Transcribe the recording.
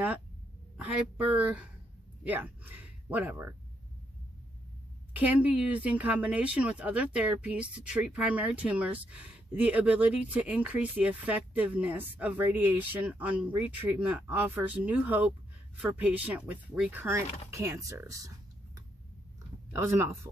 Whatever. Can be used in combination with other therapies to treat primary tumors. The ability to increase the effectiveness of radiation on retreatment offers new hope for patients with recurrent cancers. That was a mouthful.